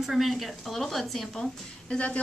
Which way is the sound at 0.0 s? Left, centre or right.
Centre.